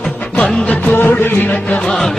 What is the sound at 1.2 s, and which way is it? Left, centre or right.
Chant, left.